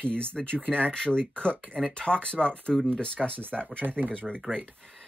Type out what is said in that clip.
that you can actually cook, and it talks about food and discusses that, which I think is really great.